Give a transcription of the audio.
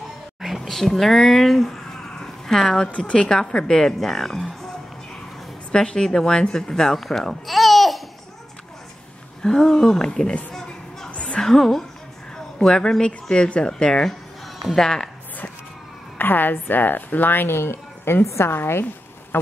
She learned how to take off her bib now, especially the ones with the Velcro. Oh my goodness. So, whoever makes bibs out there that has a lining inside, a